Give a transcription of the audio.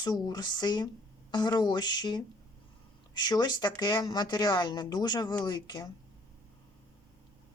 Ресурси, гроші, щось таке матеріальне, дуже велике.